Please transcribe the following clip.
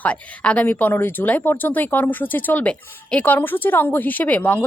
হয়। আগামী 15ই জুলাই পর্যন্ত এই কর্মসূচি চলবে। এই কর্মসূচির অঙ্গ হিসেবে মঙ্গল।